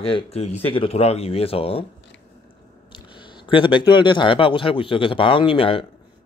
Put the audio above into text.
그 이 세계로 돌아가기 위해서. 그래서 맥도날드에서 알바하고 살고 있어요. 그래서 마왕님이.